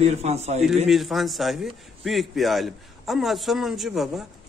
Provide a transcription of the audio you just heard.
İrfan sahibi. İlim irfan sahibi büyük bir alim. Ama Somuncu Baba